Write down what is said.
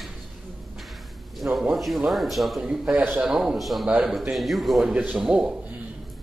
You know, once you learn something, you pass that on to somebody, but then you go and get some more.